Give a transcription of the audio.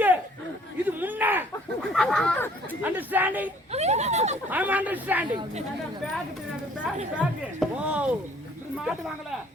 இது முன்ன. Understanding? I'm understanding. Bag தெரியாது, பேக் பேக். ஓ. இப்படி மாட்டுவாங்களே.